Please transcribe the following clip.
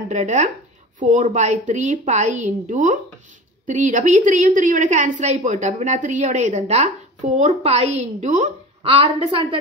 4 by 3 pi into 3. അപ്പൊ ഈ ത്രീയും ത്രീയും ഇവിടെ ക്യാൻസൽ ആയി പോയിട്ട്, അപ്പൊ പിന്നെ ആ ത്രീ അവിടെ എഴുതണ്ട. Four pi into ആറിന്റെ സ്ഥാനത്ത്.